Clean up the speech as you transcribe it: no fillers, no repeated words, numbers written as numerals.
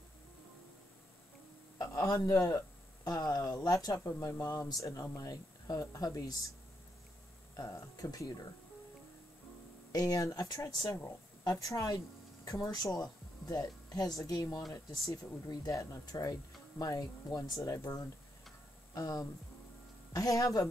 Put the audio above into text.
On the laptop of my mom's and on my hubby's computer. And I've tried several. I've tried commercial that has a game on it to see if it would read that, and I've tried my ones that I burned. I have a